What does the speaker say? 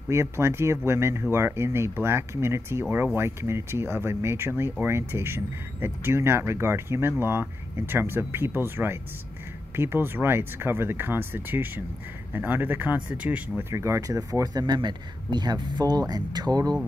We have plenty of women who are in a black community or a white community of a matronly orientation that do not regard human law in terms of people's rights. People's rights cover the Constitution, and under the Constitution, with regard to the Fourth Amendment, we have full and total